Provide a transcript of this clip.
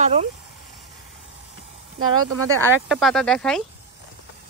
কারণ দাঁড়াও তোমাদের আর একটা পাতা দেখাই।